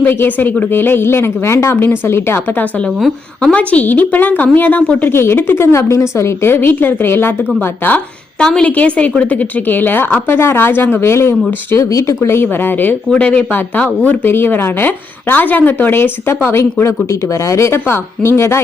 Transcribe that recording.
போய் கேசரி கொடுக்கையில இல்ல எனக்கு வேண்டாம் அப்படின்னு சொல்லிட்டு அப்பத்தா சொல்லவும், அம்மாச்சி இனிப்பெல்லாம் கம்மியா தான் போட்டிருக்கேன் எடுத்துக்கங்க அப்படின்னு சொல்லிட்டு வீட்டுல இருக்கிற எல்லாத்துக்கும் பார்த்தா தமிழ் கேசரி கொடுத்துக்கிட்டு இருக்கையில அப்பதான் ராஜாங்க வேலையை முடிச்சுட்டு வீட்டுக்குள்ளேயே வராரு. கூடவே பார்த்தா ஊர் பெரியவரான ராஜாங்கத்தோடைய சித்தப்பாவையும் கூட கூட்டிட்டு வராரு. சித்தப்பா நீங்க தான்